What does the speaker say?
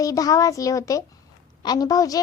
10 वाजले होते आणि भाऊजी.